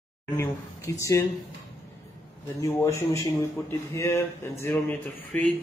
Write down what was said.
New kitchen, the new washing machine we put it here, and 0 meter fridge.